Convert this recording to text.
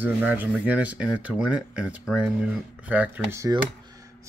This is a Nigel McGuinness In It to Win It, and it's brand new, factory sealed.